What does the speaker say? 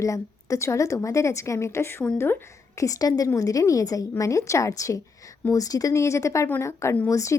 তো চলো তোমাদের আজকে আমি একটা সুন্দর খ্রিস্টানদের মন্দিরে নিয়ে যাই, মানে চার্চে। মসজিদে নিয়ে যেতে পারবো না, কারণ মসজিদ।